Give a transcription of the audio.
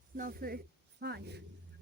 Nowy Five.